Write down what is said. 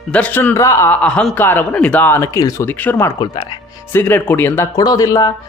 ದರ್ಶನ್ರ ಆ ಅಹಂಕಾರವನ್ನು ನಿಧಾನಕ್ಕೆ ಇಳಿಸೋದಿಕ್ಕೆ ಶುರು ಮಾಡ್ಕೊಳ್ತಾರೆ. ಸಿಗರೇಟ್ ಕೊಡಿ ಅಂದ ಕೊಡೋದಿಲ್ಲ.